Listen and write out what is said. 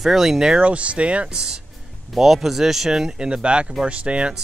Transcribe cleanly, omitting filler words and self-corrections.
Fairly narrow stance, ball position in the back of our stance.